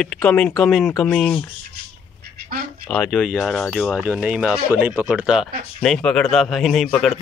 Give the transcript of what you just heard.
Coming, coming, coming. आ जाओ यार, आ जाओ, आ जाओ। नहीं, मैं आपको नहीं पकड़ता, नहीं पकड़ता भाई, नहीं पकड़ता।